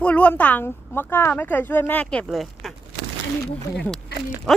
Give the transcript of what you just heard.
ผู้ร่วมทางมอคค่าไม่เคยช่วยแม่เก็บเลย อันนี้บุ๊กอันนี้